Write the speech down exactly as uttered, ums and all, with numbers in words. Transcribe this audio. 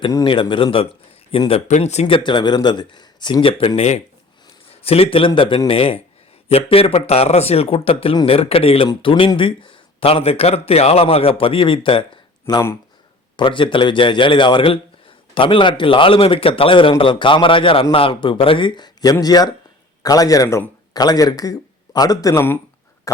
பெண்ணிடம் இருந்தது. இந்த பெண் சிங்கத்திடம் இருந்தது. சிங்க பெண்ணே, சிலித்தெழுந்த பெண்ணே, எப்பேற்பட்ட அரசியல் கூட்டத்திலும் நெருக்கடிகளிலும் துணிந்து தனது கருத்தை ஆழமாக பதிய வைத்த நம் புரட்சித் தலைவர் ஜெய ஜெயலலிதா அவர்கள் தமிழ்நாட்டில் ஆளுமை மிக்க தலைவர் என்றால் காமராஜர், அண்ணாவுக்கு பிறகு எம்ஜிஆர், கலைஞர் என்றும், கலைஞருக்கு அடுத்து நம்.